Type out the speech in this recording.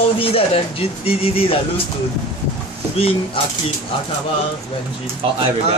That then DDD that lose to Wing Akaba Renjin. Oh, I regard.